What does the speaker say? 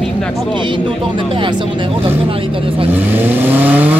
Aki indult, onnan persze, onnan oda felállítani, az hagyja.